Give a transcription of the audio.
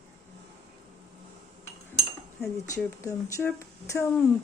Hadi çırptım çırptım.